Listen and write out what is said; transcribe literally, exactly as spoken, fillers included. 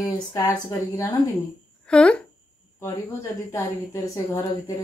Scratch କରିକି ଆଣନ୍ତିନି? ହଁ। କରିବ ଯଦି ତାରି ଭିତରେ, ସେ ଘର ଭିତରେ।